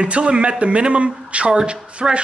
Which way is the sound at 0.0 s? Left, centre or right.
Right.